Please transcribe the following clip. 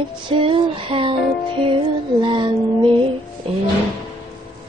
To help you let me in.